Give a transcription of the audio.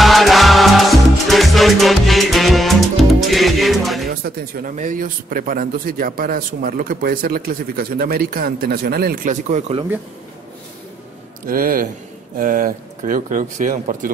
Yo estoy contigo. Bienvenido a esta atención a medios, preparándose ya para sumar lo que puede ser la clasificación de América ante Nacional en el Clásico de Colombia. Creo que sí, es un partido.